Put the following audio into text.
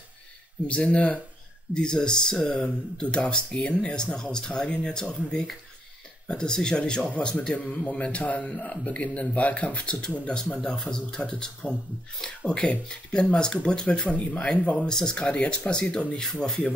Im Sinne dieses, du darfst gehen, er ist nach Australien jetzt auf dem Weg, hat es sicherlich auch was mit dem momentan beginnenden Wahlkampf zu tun, dass man da versucht hatte zu punkten. Okay, ich blende mal das Geburtsbild von ihm ein. Warum ist das gerade jetzt passiert und nicht vor 4